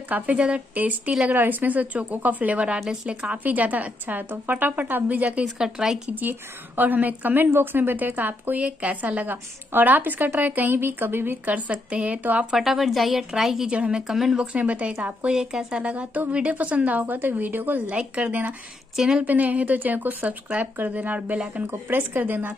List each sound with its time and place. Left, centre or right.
0.1 s a woman's voice: right
5.6 s a woman's voice: centre
6.8 s a woman's voice: right
11.5 s a woman's voice: right
12.5 s a woman's voice: centre
13.7 s a woman's voice: centre
14.0 s a woman's voice: centre
14.4 s a woman's voice: right
15.2 s a woman's voice: centre
15.8 s a woman's voice: right
18.9 s a woman's voice: centre
19.2 s a woman's voice: right